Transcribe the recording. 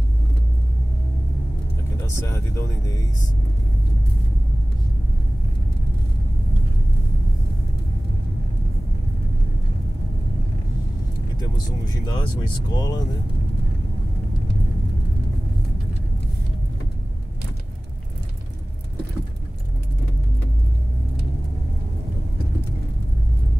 Aqui na Serra de Dona Inês. Aqui temos um ginásio, uma escola, né?